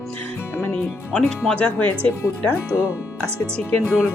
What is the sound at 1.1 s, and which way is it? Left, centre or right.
Speech, centre.